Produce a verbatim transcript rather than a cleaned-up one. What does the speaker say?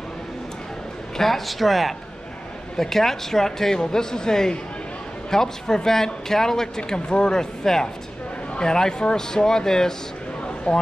Cat strap. The cat strap table. This is a, helps prevent catalytic converter theft. And I first saw this on